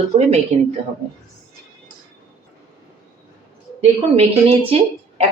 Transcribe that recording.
করে মেখে নিতে হবে। দেখুন, মেখে নিয়েছি।